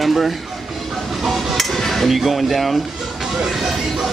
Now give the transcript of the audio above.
Remember, when you're going down,